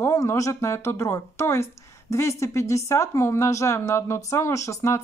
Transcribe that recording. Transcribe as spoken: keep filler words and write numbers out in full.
Умножить на эту дробь. То есть двести пятьдесят мы умножаем на одну целую шестнадцать.